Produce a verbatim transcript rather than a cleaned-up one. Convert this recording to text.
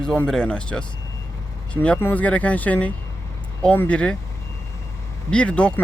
Biz on bire yanaşacağız. Şimdi yapmamız gereken şey ne? on biri bir dok.